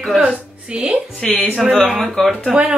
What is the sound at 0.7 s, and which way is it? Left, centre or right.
Speech, right.